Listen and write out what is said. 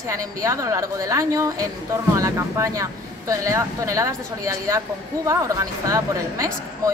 Se han enviado a lo largo del año en torno a la campaña Toneladas de Solidaridad con Cuba, organizada por el MESC,